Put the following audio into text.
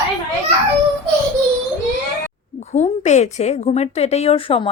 ঘুম পেয়েছে, ঘুমের তো এটাই ওর সময়।